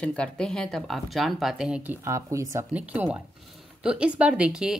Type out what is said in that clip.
करते हैं तब आप जान पाते हैं कि आपको ये सपने क्यों आए। तो इस बार देखिए।